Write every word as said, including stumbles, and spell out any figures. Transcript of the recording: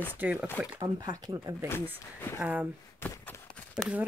Is do a quick unpacking of these, um, because I thought